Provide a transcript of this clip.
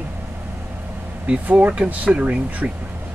Before considering treatment.